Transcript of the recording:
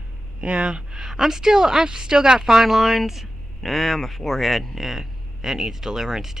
Yeah, I've still got fine lines. Yeah, my forehead. Yeah, that needs deliverance.